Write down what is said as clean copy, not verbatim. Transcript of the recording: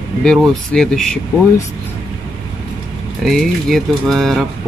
Беру следующий поезд и еду в аэропорт.